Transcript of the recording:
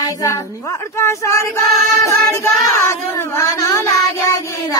गड्का सर्क गड्का जुन भन लाग्या।